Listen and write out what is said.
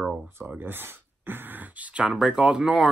So I guess she's trying to break all the norms.